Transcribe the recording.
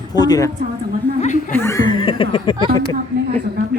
พูดอยู่เนี่ย ต้อนรับชาวจังหวัดน่านทุกๆคนเลยนะคะต้อนรับนะคะสำหรับ